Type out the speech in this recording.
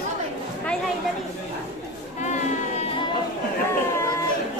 Hi, hi, dali. Hi.